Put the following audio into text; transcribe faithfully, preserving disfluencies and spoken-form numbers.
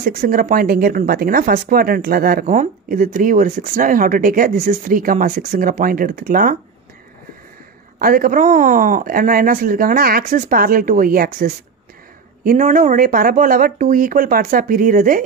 சிக்ஸுங்கிற point எங்கே இருக்குன்னு பார்த்தீங்கன்னா ஃபஸ்ட் குவாட்ரண்ட்டில் தான் இருக்கும். இது த்ரீ ஒரு சிக்ஸ்னால் have to take this is three comma சிக்ஸுங்கிற point எடுத்துக்கலாம். அதுக்கப்புறம் என்ன என்ன சொல்லியிருக்காங்கன்னா axis parallel to y axis. இன்னொன்று உன்னுடைய பரபோலாவை டூ ஈக்குவல் பார்ட்ஸாக பிரிகிறது.